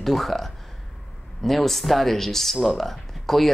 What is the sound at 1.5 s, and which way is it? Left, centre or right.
Speech, centre.